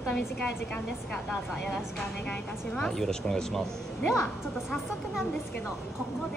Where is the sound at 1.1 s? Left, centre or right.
Centre.